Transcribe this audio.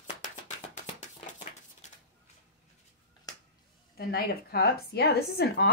The Knight of Cups. Yeah, this is an